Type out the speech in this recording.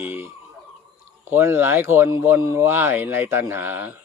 คนหลายคนวนว่ายในตัณหา